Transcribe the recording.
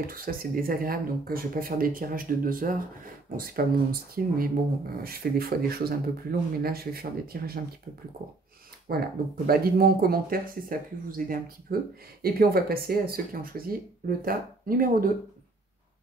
Tout ça, c'est désagréable, donc je vais pas faire des tirages de 2 heures. Bon, c'est pas mon style, mais bon, je fais des fois des choses un peu plus longues, mais là, je vais faire des tirages un petit peu plus courts. Voilà, donc dites-moi en commentaire si ça a pu vous aider un petit peu. Et puis, on va passer à ceux qui ont choisi le tas numéro 2.